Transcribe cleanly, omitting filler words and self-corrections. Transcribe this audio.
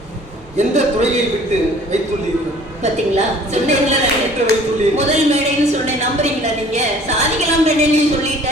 எந்த துறையை விட்டு வைத்துள்ளீர்கள்? பாத்தீங்களா, சொன்னேன்ல. விட்டு வைத்துள்ளீர்கள். முதல் மேடைன்னு சொன்னேன், நம்புறீங்களா நீங்க? சாதிக்கலாம் பெண்ணு சொல்லிட்டேன்.